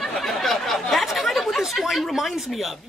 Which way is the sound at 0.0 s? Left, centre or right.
Centre.